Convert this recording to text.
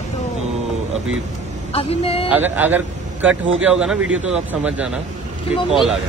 तो अभी मैं अगर कट हो गया होगा ना वीडियो तो आप समझ जाना कि कॉल आ गया।